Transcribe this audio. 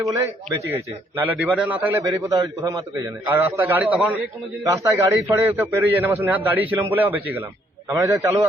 বলে বেঁচে গেছে, নাহলে ডিভাইডার না থাকলে বেরিয়ে কোথাও কোথাও মাত্র কে জানে। আর রাস্তায় গাড়ি তখন রাস্তায় গাড়ি ফাড়ি কেউ পেরিয়ে যায় না, আমার নেহাত দাঁড়িয়েছিলাম বলে আমি বেঁচে গেলাম। আমরা যা চালু।